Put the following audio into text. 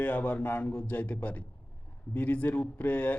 আবার নারায়ণগঞ্জ যাইতে পারি। ব্রিজের উপরে।